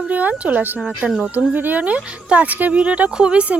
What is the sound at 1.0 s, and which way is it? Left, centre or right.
Speech, centre.